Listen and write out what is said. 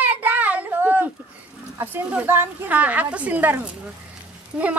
डालो। अब सिंदूरदान की। हाँ, अब तो सुंदर हो।